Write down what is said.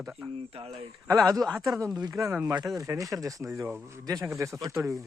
ಹಿಂಗ್ ತಾಳ ಇಟ್ಕೊಂಡು. ಅಲ್ಲ, ಅದು ಆ ಥರದೊಂದು ವಿಗ್ರಹ ನನ್ನ ಮಠದಲ್ಲಿ ಶನೇಶ್ವರ ದೇವಸ್ಥಾನ, ಇದು ವಿದ್ಯಾಶಂಕರ ದೇವಸ್ಥಾನ ಸುತ್ತೋಡಿ.